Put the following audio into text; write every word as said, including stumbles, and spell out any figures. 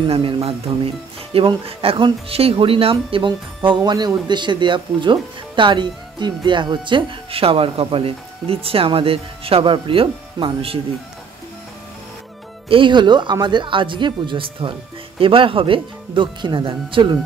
হরিনামের মাধ্যমে। এবং এখন সেই হরিনাম এবং ভগবানের উদ্দেশ্যে দেয়া পুজো, তারই টিপ দেয়া হচ্ছে সবার কপালে, দিচ্ছে আমাদের সবার প্রিয় মানসীদি। এই হলো আমাদের আজকে পুজোস্থল। এবার হবে দক্ষিণাদান। চলুন।